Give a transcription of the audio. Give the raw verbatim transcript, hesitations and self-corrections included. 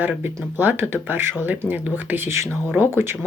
Заробітну плату до першого липня двохтисячного року чи